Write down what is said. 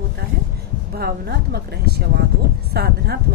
होता है, भावनात्मक रहस्यवाद और साधनात्मक।